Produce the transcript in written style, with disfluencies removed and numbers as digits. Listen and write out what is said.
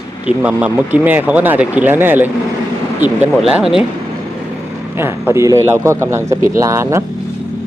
กินมัมมัมเมื่อกี้แม่เขาก็น่าจะกินแล้วแน่เลย อิ่มกันหมดแล้วอันนี้ พอดีเลยเราก็กำลังจะปิดร้านเนาะ